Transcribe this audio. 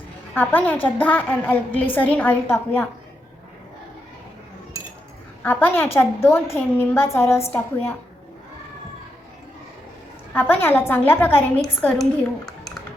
आपण याच्यात 10 ml glycerine oil टाकूया. आपण याच्यात 2 थेंब निंबाचा रस टाकूया. आपण याला चांगल्या प्रकारे मिक्स करून घेऊ.